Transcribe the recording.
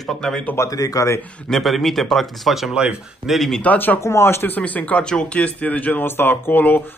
Ne-a venit o baterie care ne permite practic să facem live nelimitat și acum aștept să mi se încarce o chestie de genul ăsta acolo.